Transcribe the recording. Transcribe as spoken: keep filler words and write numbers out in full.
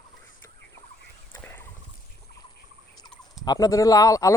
আপনাদের হলো আলো।